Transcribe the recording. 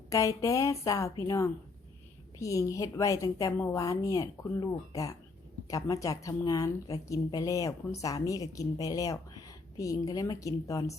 ไก่แต่เช้าพี่น้อง พี่หญิงเฮ็ดไว้ตั้งแต่เมื่อวานเนี่ย คุณลูกกะกลับมาจากทำงานก็กินไปแล้ว คุณสามีก็กินไปแล้ว พี่หญิงก็เลยมากินตอน